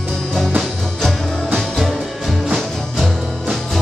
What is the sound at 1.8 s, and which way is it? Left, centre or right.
Music, centre.